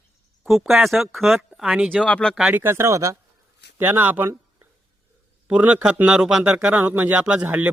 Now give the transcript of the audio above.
खूप काय असं खत आणि जो आपला काडी कचरा होता त्यांना आपण पूर्ण खतना रूपांतर करा म्हणजे आपला झाडले.